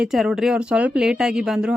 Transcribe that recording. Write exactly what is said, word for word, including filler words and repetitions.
ನೋಡ್ರಿ. ಅವ್ರು ಸ್ವಲ್ಪ ಲೇಟಾಗಿ ಬಂದರು.